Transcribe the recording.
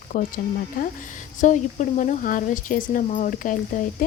అనమాట. సో ఇప్పుడు మనం హార్వెస్ట్ చేసిన మామిడికాయలతో అయితే.